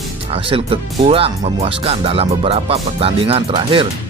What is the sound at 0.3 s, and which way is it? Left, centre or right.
Speech, right.